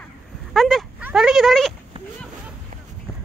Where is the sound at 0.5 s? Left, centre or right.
Centre.